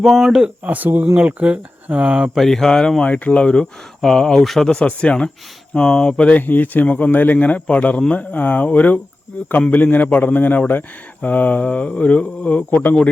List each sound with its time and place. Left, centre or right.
0.0 s speech: centre
0.6 s speech: right
2.3 s speech: centre
3.0 s speech: left
3.4 s speech: centre
6.4 s a man's voice: left
6.8 s a man's voice: left